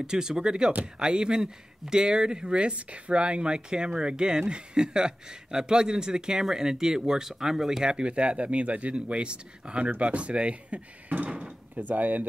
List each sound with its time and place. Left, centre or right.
0.0 s speech: centre
7.8 s speech: right
11.2 s drawer open or close: right
11.9 s speech: right